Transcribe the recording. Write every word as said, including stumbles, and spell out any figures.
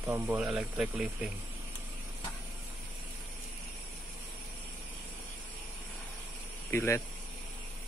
Tombol electric living. Bilet.